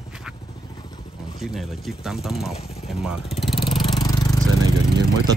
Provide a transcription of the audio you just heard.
Còn chiếc này là chiếc 881M. Xe này gần như mới tinh.